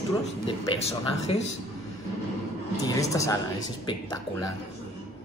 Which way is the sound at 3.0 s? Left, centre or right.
Centre.